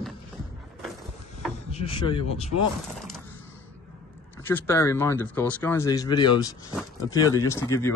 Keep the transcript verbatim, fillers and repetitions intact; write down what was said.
I'll just show you what's what. Just bear in mind, of course, guys, these videos are purely just to give you